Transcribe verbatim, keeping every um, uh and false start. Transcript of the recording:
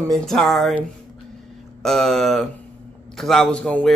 In time, uh, cause I was gonna wear.